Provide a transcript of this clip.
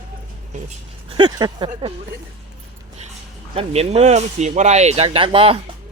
มันเหม็นมือมันสีกว่าไรจักบ่